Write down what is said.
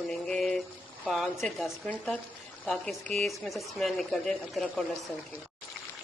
भुनेंगे 5 से 10 मिनट तक, ताकि इसकी इसमें से स्मेल निकल जाए अदरक और लहसुन की।